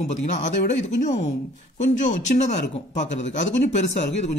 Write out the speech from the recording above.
பார்த்தீங்கன்னா, அதை விட இது கொஞ்சம் கொஞ்சம் சின்னதாக இருக்கும் பார்க்கறதுக்கு. அது கொஞ்சம் பெருசாக இருக்கும், இது கொஞ்சம்.